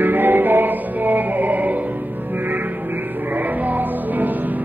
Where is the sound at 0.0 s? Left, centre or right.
Right.